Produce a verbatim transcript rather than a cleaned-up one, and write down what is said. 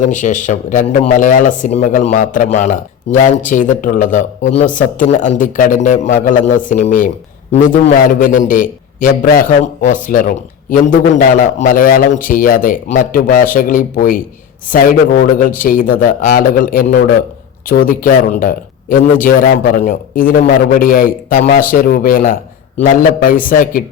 ശേഷം രണ്ട് മലയാള സിനിമകൾ മാത്രമാണ് ഞാൻ ചെയ്തിട്ടുള്ളത്. ഒന്ന് സത്യൻ അന്തിക്കാടിന്റെ മകൾ എന്ന സിനിമയും മിഥുൻ മാനുവലിന്റെ എബ്രഹാം ഓസ്ലറും. എന്തുകൊണ്ടാണ് മലയാളം ചെയ്യാതെ മറ്റു ഭാഷകളിൽ പോയി സൈഡ് റോളുകൾ ചെയ്യുന്നത് ആളുകൾ എന്നോട് ചോദിക്കാറുണ്ട് എന്ന് ജയറാം പറഞ്ഞു. ഇതിനു മറുപടിയായി തമാശരൂപേണ നല്ല പൈസ.